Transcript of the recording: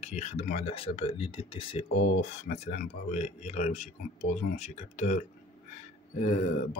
كيخدموا على حساب les DTC off، مثلا بغاو يلغيو شي composant، شي capteur.